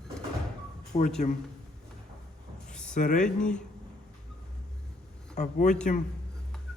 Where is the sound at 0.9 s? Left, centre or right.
Left.